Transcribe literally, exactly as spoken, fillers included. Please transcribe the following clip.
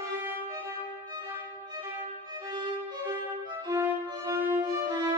(no speech)